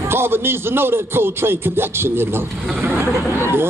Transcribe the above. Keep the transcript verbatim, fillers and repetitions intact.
Harvard needs to know that Coltrane connection, you know. Yeah.